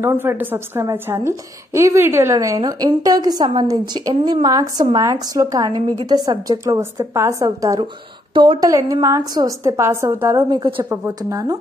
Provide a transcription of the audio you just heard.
Don't forget to subscribe my channel. ఈ వీడియోలో నేను ఇంటర్కి సంబంధించి ఎన్ని మార్క్స్ మ్యాథ్స్లో కానీ మిగతా సబ్జెక్ట్లో వస్తే పాస్ అవుతారు, టోటల్ ఎన్ని మార్క్స్ వస్తే పాస్ అవుతారో మీకు చెప్పబోతున్నాను.